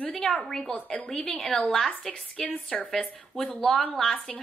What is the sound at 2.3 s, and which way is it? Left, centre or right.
Speech, left.